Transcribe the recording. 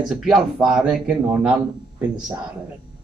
Più al fare che non al pensare.